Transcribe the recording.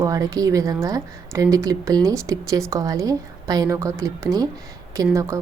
గోడకి ఈ విధంగా రెండు క్లిప్పుల్ని స్టిక్ చేసుకోవాలి. పైన ఒక క్లిప్ని, కింద ఒక.